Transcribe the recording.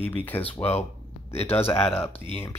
because, well, it does add up. The EMP